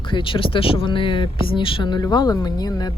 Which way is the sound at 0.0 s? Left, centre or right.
Centre.